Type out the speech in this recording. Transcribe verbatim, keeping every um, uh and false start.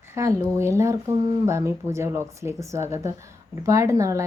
Hello, എല്ലാവർക്കും ബാമി പൂജ വ്ളോഗ്സിലേക്ക് സ്വാഗതം. ഒരുപാട് നാളായി.